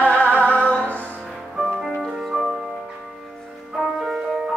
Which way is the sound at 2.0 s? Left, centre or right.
Centre.